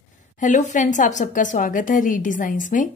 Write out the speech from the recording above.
Hello friends, आप सबका स्वागत है रीडिजाइन्स में।